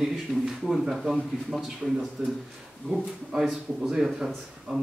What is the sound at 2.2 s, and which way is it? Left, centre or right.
Speech, centre.